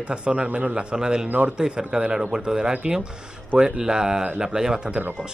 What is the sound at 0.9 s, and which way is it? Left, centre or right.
Speech, right.